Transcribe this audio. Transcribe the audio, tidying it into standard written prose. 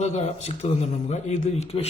ಸಿಗ್ತದಂದ್ರೆ ನಮ್ಗೆ ಇದು ಇಕ್ವೇಶನ್.